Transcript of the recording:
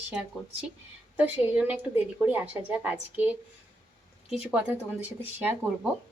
Share করছি, তো সেই জন্য একটু দেরি করে আসা যাক। আজকে কিছু কথা তোমাদের সাথে শেয়ার করব।